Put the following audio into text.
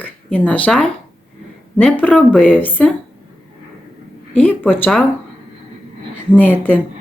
І, на жаль, не пробився і почав гнити.